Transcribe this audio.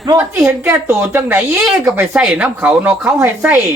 มันสิเห็นแก่ตัวจังไดก็ไปใส่น้ำเขาเนาะเขาให้ใส่